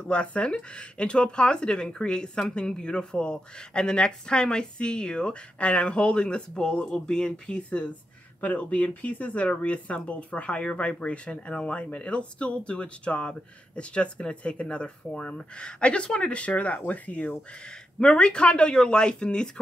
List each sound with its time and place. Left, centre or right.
0.0 s speech: left
18.1 s speech: centre